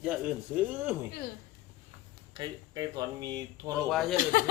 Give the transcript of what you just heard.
อย่าเอื่นซื้อหุย เออ ไกรสอนมีทั่วโลก บอกว่าอย่าเอื่น